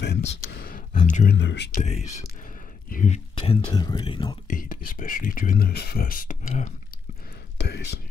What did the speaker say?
Events, and during those days you tend to really not eat, especially during those first days.